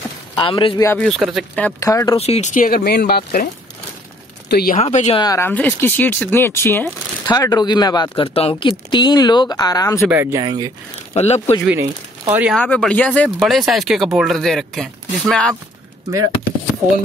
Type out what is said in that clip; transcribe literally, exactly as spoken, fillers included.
Armrest भी आप use कर सकते हैं। अब third row seats की अगर मेन बात करें तो यहाँ पे जो है आराम से इसकी सीट्स इतनी अच्छी हैं। थर्ड रो की मैं बात करता हूँ कि तीन लोग आराम से बैठ जाएंगे, मतलब कुछ भी नहीं। और यहाँ पे बढ़िया से बड़े साइज के कप होल्डर दे रखे हैं, जिसमें आप मेरा फोन।